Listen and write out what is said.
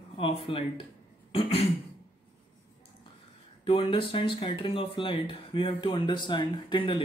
Of light. To understand scattering of light, we have to understand Tyndall.